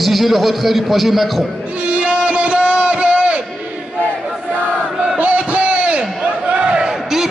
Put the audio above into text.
Exiger le retrait du projet Macron. Inamendable. Retrait du